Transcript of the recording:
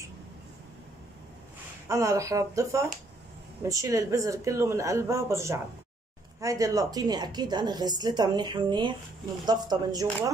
أنا رح نضفها، بنشيل البذر كله من قلبها وبرجع لكم. هيدي اللقطينة أكيد أنا غسلتها منيح منيح، نظفتها من جوا.